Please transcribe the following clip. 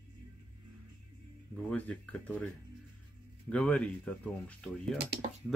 Гвоздик, который говорит о том, что я